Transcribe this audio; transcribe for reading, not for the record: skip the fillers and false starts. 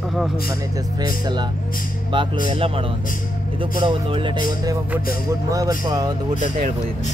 Furnitures, frames ಎಲ್ಲ, ಬಾಕ್ಲು ಎಲ್ಲ ಮಾಡುವಂಥದ್ದು. ಇದು ಕೂಡ ಒಂದು ಒಳ್ಳೆ ಟೈಪ್, ಒಂದು type of wood movable ಒಂದು ವುಡ್ ಅಂತ ಹೇಳ್ಬೋದು ಇದನ್ನು.